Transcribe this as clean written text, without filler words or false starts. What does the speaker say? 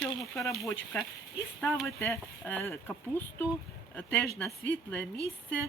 Цього коробочка і ставите капусту теж на світле місце.